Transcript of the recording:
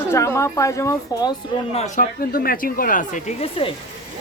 জামা, পায়জামা, ফলস, রন্না সব কিন্তু ম্যাচিং করা আছে, ঠিক আছে?